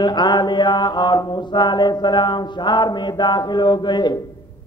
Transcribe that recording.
आ लिया और मूसा अलैहिस्सलाम शहर में दाखिल हो गए।